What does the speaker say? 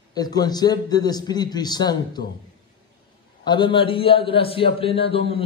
Et concepit de Spiritui Sancto. Ave Maria, gratia plena, Dominus